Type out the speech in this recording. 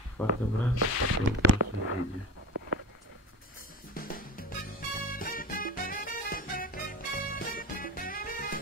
Forte abraço, até o próximo vídeo.